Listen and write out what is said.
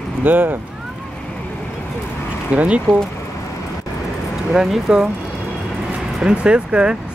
Да. Веронику. Вероника. Принцесска.